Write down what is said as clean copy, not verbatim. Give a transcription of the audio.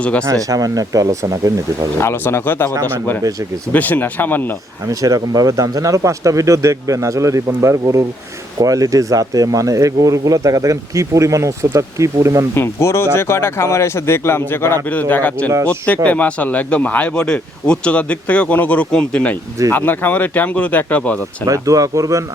সুযোগ আছে? হ্যাঁ, সামান্য একটু আলোচনা করে নিতে পারবে। আলোচনা করে তারপর দর্শক সামান্য, বেশি কিছু না। বেশি না, সামান্য। আমি সেরকম ভাবে দাম চাই না। আরো 5টা ভিডিও দেখবেন। আসলে রিপন ভাইয়ের গরুর কোয়ালিটি যাতে মানে এই গরুগুলো দেখেন কি পরিমাণ উচ্চতা, কি পরিমাণ গরু যে কয়টা খামারে এসে দেখলাম, যে কয়টা ভিডিও দেখাচ্ছেন, প্রত্যেকটাই মাশাআল্লাহ একদম হাই বডির, উচ্চতার দিক থেকে কোনো গরু কমতি নাই। আপনার খামারে ট্যাম গরু তো একটা পাওয়া যাচ্ছে না। ভাই দোয়া করবেন।